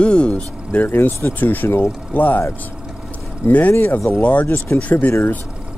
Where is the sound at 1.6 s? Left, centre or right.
Left.